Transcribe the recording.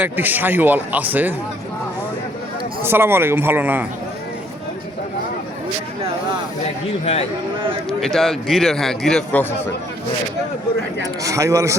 একটি শাহিওয়াল আছে। আসসালামু আলাইকুম, ভালো না? এটা গিরের, হ্যাঁ গিরের ক্রস আছে। শাহিওয়ালের।